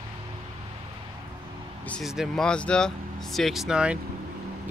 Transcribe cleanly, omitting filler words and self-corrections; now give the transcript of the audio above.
This is the Mazda CX-9.